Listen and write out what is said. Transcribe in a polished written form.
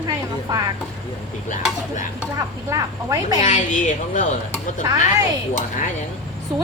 ให้มาฝาก เรื่องพริกลาบพริกลาบ พริกลาบพริกลาบเอาไว้แบ่ง ง่ายดีของเราน่ะบ่ต้องหาข้าวคั่วหาหยัง